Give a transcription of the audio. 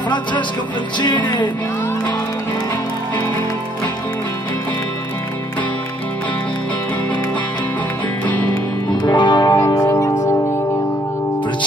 Francesco Felcini.